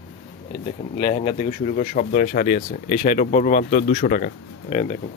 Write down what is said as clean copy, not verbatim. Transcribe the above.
এই দেখেন লেহেঙ্গা থেকে শুরু করে সব ধরনের শাড়ি আছে। এই শাড়িটার পড়বে মাত্র 200 টাকা। এই দেখেন।